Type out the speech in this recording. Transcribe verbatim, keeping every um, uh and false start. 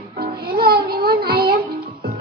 Hello everyone, I am.